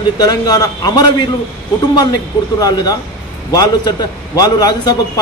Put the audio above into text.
తెలంగాణ అమరవీరులు కుటుంబాన్ని గుర్తు రాలేదా? వాళ్ళు రాజ్యసభకు.